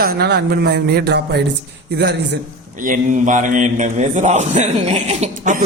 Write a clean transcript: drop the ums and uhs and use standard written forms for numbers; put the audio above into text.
அதனால அன்பின் மகனே ட்ராப் ஆயிடுச்சு. இதுதான் ரீசன். என் பாருங்க என்ன பேசுறாங்க. அப்போ.